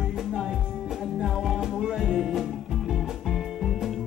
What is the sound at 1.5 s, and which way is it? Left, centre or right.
Music, centre.